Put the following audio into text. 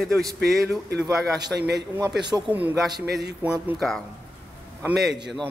Perdeu o espelho, ele vai gastar em média, uma pessoa comum gasta em média de quanto no carro? A média, normal.